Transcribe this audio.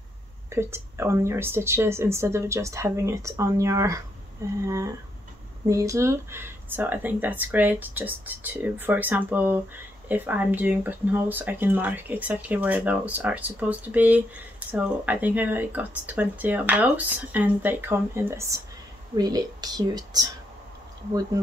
put on your stitches instead of just having it on your needle. So I think that's great, just to, for example, if I'm doing buttonholes, I can mark exactly where those are supposed to be. So I think I got 20 of those, and they come in this really cute wooden.